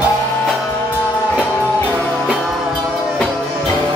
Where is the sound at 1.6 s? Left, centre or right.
Left.